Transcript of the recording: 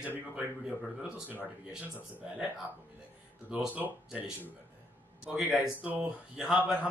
जब भी मैं कोई भी वीडियो अपलोड करूँ तो उसका नोटिफिकेशन सबसे पहले आपको मिले। तो दोस्तों चलिए शुरू करते हैं। ओके गाइस, तो यहाँ पर हम